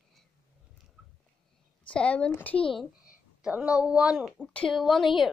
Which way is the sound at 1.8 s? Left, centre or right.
Centre.